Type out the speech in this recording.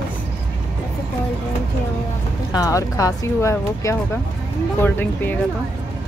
हाँ, और खांसी हुआ है वो क्या होगा, कोल्ड ड्रिंक पिएगा तो?